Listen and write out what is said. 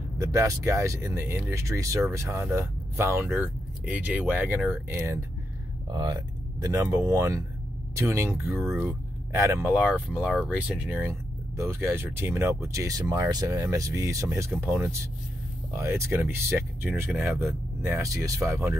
The best guys in the industry, Service Honda founder AJ Wagoner and the number one tuning guru Adam Millar from Millar Race Engineering. Those guys are teaming up with Jason Meyer, some MSV, some of his components. It's going to be sick. Junior's going to have the nastiest 500.